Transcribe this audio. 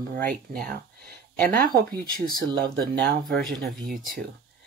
Right now. And I hope you choose to love the now version of you too.